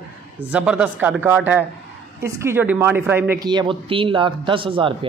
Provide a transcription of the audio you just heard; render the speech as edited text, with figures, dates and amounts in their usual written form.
ज़बरदस्त कदकाठ है। इसकी जो डिमांड इब्राहिम ने की है वो 3,10,000 रुपया।